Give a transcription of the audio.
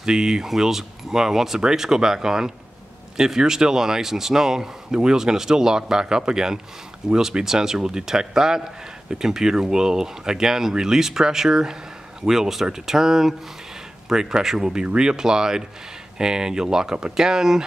The wheels, well, once the brakes go back on, if you're still on ice and snow, the wheel's going to still lock back up again. The wheel speed sensor will detect that. The computer will again release pressure, wheel will start to turn, brake pressure will be reapplied, and you'll lock up again.